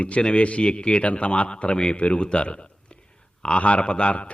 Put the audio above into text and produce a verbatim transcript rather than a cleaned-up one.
నిచ్చెన వేసి ఎక్కేటంత మాత్రమే పెరుగుతారు. ఆహార పదార్థ.